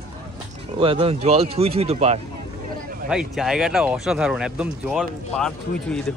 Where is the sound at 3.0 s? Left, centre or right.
Centre.